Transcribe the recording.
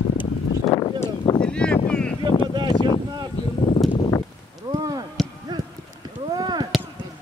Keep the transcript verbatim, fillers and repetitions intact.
Две подачи, одна. Рой! Рой!